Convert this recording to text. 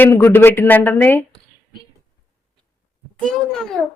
గుడ్డు పెట్టింది అంటుంది.